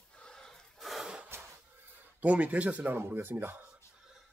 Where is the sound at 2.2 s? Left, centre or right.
Right.